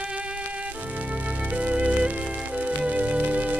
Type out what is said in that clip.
(no speech)